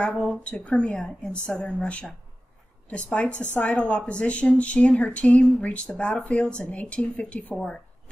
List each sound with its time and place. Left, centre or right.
0.0 s a woman's voice: centre